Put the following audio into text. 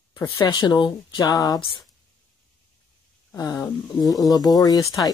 Professional jobs, laborious type.